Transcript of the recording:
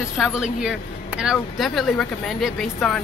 Traveling here, and I would definitely recommend it based on